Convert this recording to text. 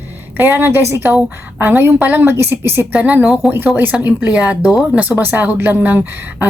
Kaya nga guys, ikaw, ngayon pa lang mag-isip-isip ka na, no, kung ikaw ay isang empleyado na sumasahod lang ng